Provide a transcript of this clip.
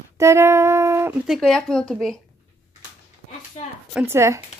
Та-дам! Матвійко, як воно тобі? А що? Оце.